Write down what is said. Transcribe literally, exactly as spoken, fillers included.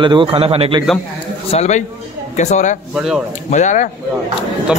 देखो खाना खाने के लिए एकदम। साल भाई कैसा हो रहा है? बढ़िया हो रहा है, मजा आ रहा है? तो।